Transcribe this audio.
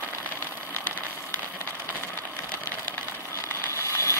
(no speech)